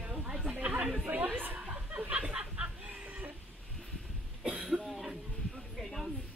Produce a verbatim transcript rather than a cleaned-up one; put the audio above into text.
Okay, no.